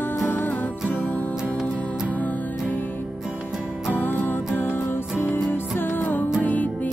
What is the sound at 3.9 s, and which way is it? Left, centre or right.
Music, left.